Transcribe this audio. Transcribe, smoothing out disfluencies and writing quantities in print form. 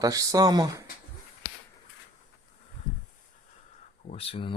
Та ж сама. Ось він.